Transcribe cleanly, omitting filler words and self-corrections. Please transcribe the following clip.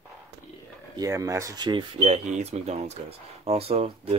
Yeah, Master Chief. Yeah, he eats McDonald's, guys. Also, this.